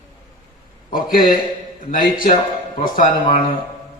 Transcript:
ഒക്കെ നയിച്ച പ്രസ്ഥാനമാണ്.